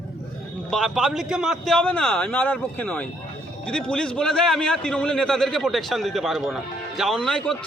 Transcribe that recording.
পাবলিককে মারতে হবে না, আমি মারার পক্ষে নয়। যদি পুলিশ বলে দেয় আমি আর তৃণমূলের নেতাদেরকে প্রোটেকশন দিতে পারবো না, যা অন্যায় করছে।